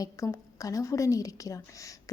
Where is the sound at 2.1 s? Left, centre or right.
Left.